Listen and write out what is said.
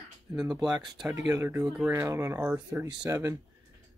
And then the blacks are tied together to a ground on R37.